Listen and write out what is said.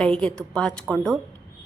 ಕೈಗೆ ತುಪ್ಪ ಹಚ್ಕೊಂಡು.